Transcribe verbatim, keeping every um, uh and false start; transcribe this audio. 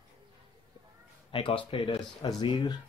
I cosplayed as Azir.